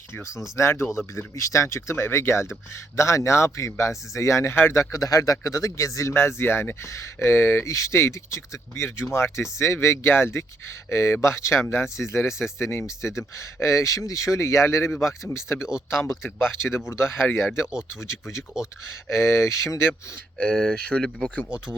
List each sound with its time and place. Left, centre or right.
0.5 s speech: left
19.0 s speech: left
20.4 s speech: centre